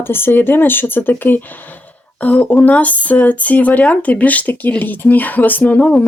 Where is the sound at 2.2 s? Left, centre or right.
Left.